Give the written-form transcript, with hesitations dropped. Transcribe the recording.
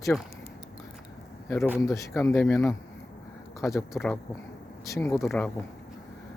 여러분도 시간 되면은 가족들하고 친구들하고.